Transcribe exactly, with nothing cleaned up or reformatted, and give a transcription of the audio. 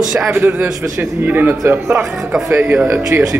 Zijn we er dus. We zitten hier in het uh, prachtige café uh, Cheers.